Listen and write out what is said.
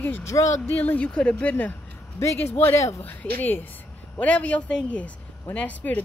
Biggest drug dealer. You could have been the biggest whatever it is. Whatever your thing is. When that spirit of